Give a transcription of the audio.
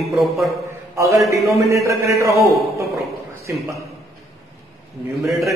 Improper, अगर denominator greater हो तो proper, simple. Numerator.